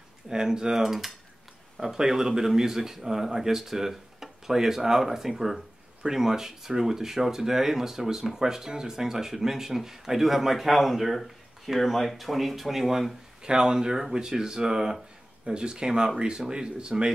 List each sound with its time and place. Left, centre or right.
0.3 s speech: centre
13.4 s speech: centre